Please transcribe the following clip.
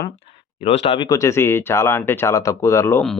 ఈరోజు టాపిక్ వచ్చేసి చాలా అంటే చాలా తక్కువ ధరలో.